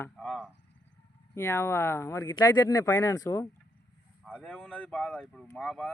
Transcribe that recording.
ఆ, మరి గిట్లా అయితే ఎట్లనే ఫైనాన్సు? అదే ఉన్నది బాధ ఇప్పుడు మా బాధ.